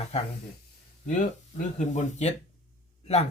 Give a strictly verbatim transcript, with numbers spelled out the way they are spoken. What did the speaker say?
ครั้งสิหรือหรือขึ้นบนเจ็ด ล่าง